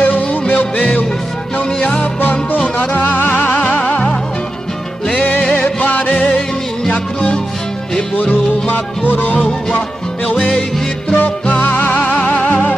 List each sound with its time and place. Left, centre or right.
0.0 s music: left
1.8 s music: left
2.9 s music: left
5.5 s music: left
6.1 s music: left
8.2 s music: left
9.0 s music: left
11.1 s music: left
12.3 s music: left